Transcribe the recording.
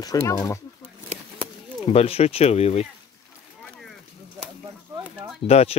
Большой мама. Большой червивый. Большой, да? Да.